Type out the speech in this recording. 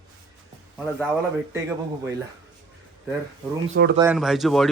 मला जावाला भेटते का बघू पहिला. तर रूम सोडताय आणि भाईची बॉडी.